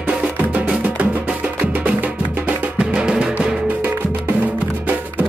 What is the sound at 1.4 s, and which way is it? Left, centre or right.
Music, right.